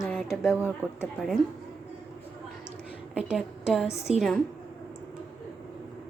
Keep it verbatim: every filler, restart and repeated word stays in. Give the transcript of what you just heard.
এটা ব্যবহার করতে পারেন। এটা একটা সিরাম।